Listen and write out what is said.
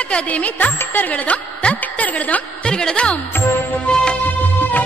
தகதிமி தத்தர்கடதம் தத்தர்கடதம் தர்கடதம்.